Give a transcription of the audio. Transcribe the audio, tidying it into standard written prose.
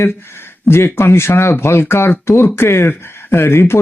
যে commissioner Volker তুর্কের report.